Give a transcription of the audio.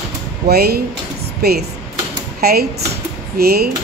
Y space H A.